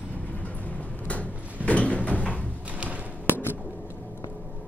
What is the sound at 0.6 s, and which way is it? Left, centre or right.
Music, left.